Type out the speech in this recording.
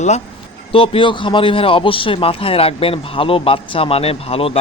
তো প্রিয় খামারি ভাইরা, অবশ্যই মাথায় রাখবেন, ভালো বাচ্চা মানে ভালো।